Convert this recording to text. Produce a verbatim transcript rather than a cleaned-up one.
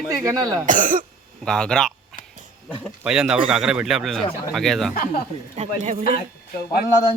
घागरा पहिल्यांदा घागरा भेटले आपल्याला आग्याचा.